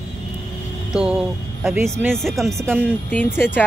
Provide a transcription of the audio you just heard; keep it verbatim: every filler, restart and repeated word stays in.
तो अभी इसमें से कम से कम तीन से चार।